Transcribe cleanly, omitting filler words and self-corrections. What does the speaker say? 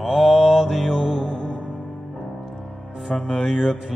All the old familiar.